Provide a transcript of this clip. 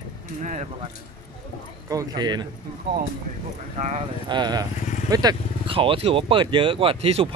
น่าจะประมาณนั้น ก็โอเคนะ ข้องเลยพวกร้านค้าอะไร เออเฮ้ยแต่เขาก็ถือว่าเปิดเยอะกว่าที่สุพรรณ